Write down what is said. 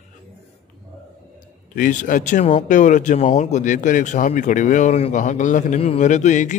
तो इस अच्छे मौके और अच्छे माहौल को देखकर एक सहाबी खड़े हुए और उन्होंने कहा कि अल्लाह के नबी, मेरे तो एक ही।